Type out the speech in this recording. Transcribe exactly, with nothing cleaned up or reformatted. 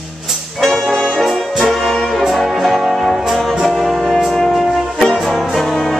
(no speech)